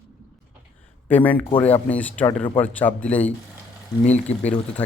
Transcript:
Payment করে আপনি স্টার্টের উপর চাপ দিলেই মিল্ক বের হতে থাকে।